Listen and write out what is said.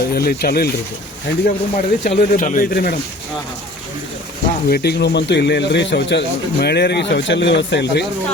ಎಲ್ಲಿ ಚಾಲು ಇಲ್ರಿ ಇದು? ಹ್ಯಾಂಡಿಕ್ಯಾಪ್ ರೂಮ್ ಮಾಡಿದ್ರಿ, ಚಾಲು ಇಲ್ರಿ, ಬಂದ್ ಐತ್ರಿ madam. Waiting room ಅಂತೂ ಇಲ್ಲೇ ಇಲ್ರಿ. ಮಹಿಳೆಯರಿಗೆ ಶೌಚಾಲಯದ ವ್ಯವಸ್ಥೆ ಇಲ್ರಿ.